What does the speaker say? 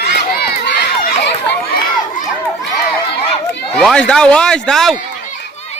वंश धाव, वंश धाव.